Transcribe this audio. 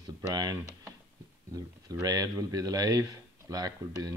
The brown, the red will be the live, black will be the